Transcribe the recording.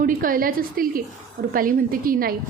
कळल्याच असतील की. रुपाली म्हणते की नाही.